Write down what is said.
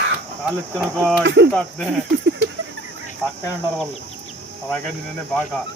కాళ్ళు ఎత్తానుకో ఇస్తా అట్నే. పక్కనే ఉండాలి వాళ్ళు. అలాగే నేనే బాగా.